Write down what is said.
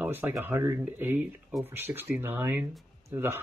It's like 108 over 69. The